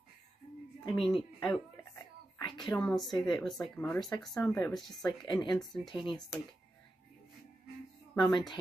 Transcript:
I mean, I could almost say that it was like a motorcycle sound, but it was just like an instantaneous, like